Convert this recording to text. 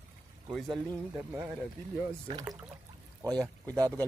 Coisa linda, maravilhosa. Olha, cuidado, galera.